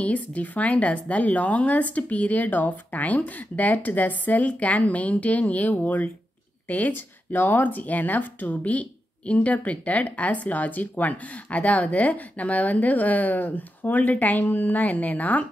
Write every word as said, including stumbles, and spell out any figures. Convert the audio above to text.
Is defined as the longest period of time that the cell can maintain a voltage large enough to be interpreted as logic one. அதாவது நம்ம வந்து hold டைம்னா என்னென்னா.